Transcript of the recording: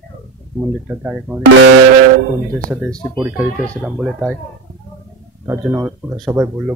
মন্দিরটাতে আগে কোনোদিন বন্ধুদের সাথে এসেছি, পরীক্ষা দিতে এসেছিলাম বলে, তাই তার জন্য ওরা সবাই বললো।